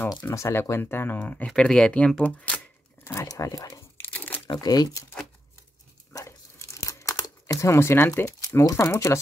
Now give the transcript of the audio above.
No sale a cuenta, no, es pérdida de tiempo. Vale, vale, vale. Ok. Vale. Esto es emocionante. Me gustan mucho las